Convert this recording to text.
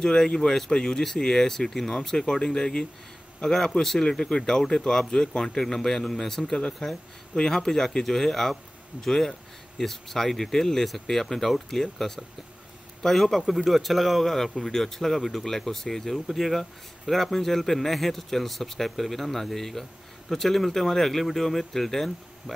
जो रहेगी वो as per UGC AICTE norms के अकॉर्डिंग रहेगी। अगर आपको इससे रिलेटेड कोई डाउट है तो आप जो है कॉन्टैक्ट नंबर या उन्होंने मेंशन कर रखा है, तो यहाँ पे जाके जो है आप जो है इस सारी डिटेल ले सकते हैं, अपने डाउट क्लियर कर सकते हैं। तो I hope आपको वीडियो अच्छा लगा होगा। अगर आपको वीडियो अच्छा लगा, वीडियो को लाइक और शेयर जरूर करिएगा। अगर आप मेरे चैनल पर नए हैं तो चैनल सब्सक्राइब करे बिना ना जाइएगा। तो चलिए मिलते हैं हमारे अगले वीडियो में। Till then bye.